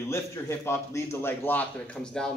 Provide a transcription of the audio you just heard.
You lift your hip up, leave the leg locked, and it comes down.